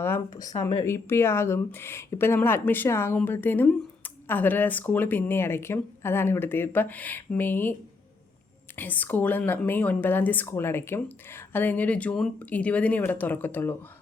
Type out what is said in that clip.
സമയം ഇപ്പം ആകും. ഇപ്പം നമ്മൾ അഡ്മിഷൻ ആകുമ്പോഴത്തേനും അവരുടെ സ്കൂൾ പിന്നെ അടയ്ക്കും. അതാണ് ഇവിടുത്തെ. ഇപ്പം മെയ് 9-ാം തീയതി സ്കൂൾ അടയ്ക്കും. അത് കഴിഞ്ഞൊരു ജൂൺ 20-ന് ഇവിടെ തുറക്കത്തുള്ളൂ.